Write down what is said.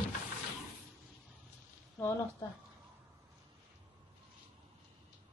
No, no está.